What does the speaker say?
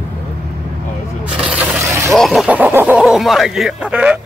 Oh my god.